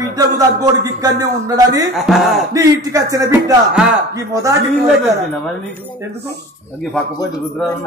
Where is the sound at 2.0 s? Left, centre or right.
Centre.